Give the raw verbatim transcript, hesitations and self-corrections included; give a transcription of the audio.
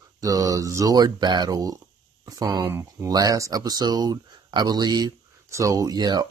the Zord battle from last episode, I believe. So yeah,